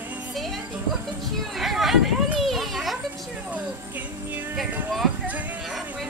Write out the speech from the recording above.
Sandy, look at you. You're ready. Look at you. Got your walker? Yeah.